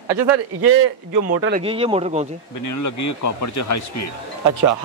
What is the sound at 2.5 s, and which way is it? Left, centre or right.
Speech, left.